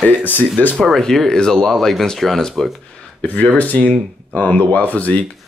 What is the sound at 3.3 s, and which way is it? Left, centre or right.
Speech, left.